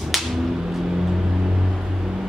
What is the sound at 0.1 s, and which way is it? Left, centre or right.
Music, centre.